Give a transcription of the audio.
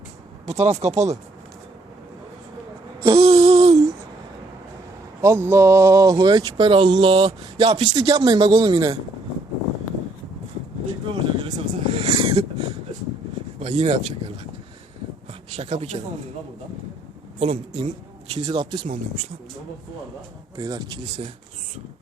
Bu taraf kapalı. Allahu Ekber Allah. Ya pislik yapmayın bak oğlum yine. İlk ben vuracağım gelirse bu sefer. Bak yine yapacaklar bak. Bak, şaka bir kere. Oğlum kilisede abdest mi alınıyormuş lan? Beyler kilise.